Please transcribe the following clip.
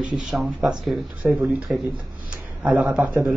changent parce que tout ça évolue très vite. Alors à partir de